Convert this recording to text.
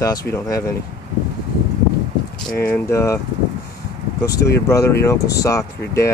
House, we don't have any. And go steal your brother or your uncle's sock, your dad.